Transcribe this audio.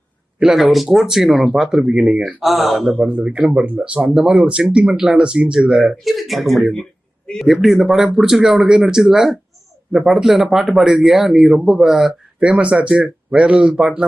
இல்ல, அந்த ஒரு கோர்ட் சீன் ஒன்று பார்த்துருப்பீங்க நீங்க அந்த படத்துல, விக்ரம் படத்துல. ஸோ அந்த மாதிரி ஒரு சென்டிமெண்டலான சீன்ஸ் இதுல பார்க்க முடியுமா? எப்படி இந்த படம் பிடிச்சிருக்கா உனக்கு நடிச்சதுல? இந்த படத்துல என்ன பாட்டு பாடியிருக்கியா நீ? ரொம்ப ஃபேமஸ் ஆச்சு, வைரல் பாட்டுலாம்.